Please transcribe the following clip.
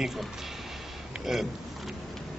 Amico.